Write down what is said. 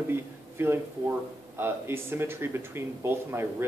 Be feeling for asymmetry between both of my wrists.